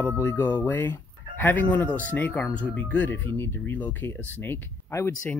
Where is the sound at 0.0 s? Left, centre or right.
Left.